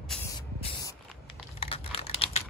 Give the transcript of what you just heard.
(no speech)